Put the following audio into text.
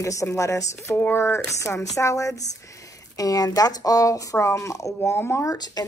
Just some lettuce for some salads. And that's all from Walmart. And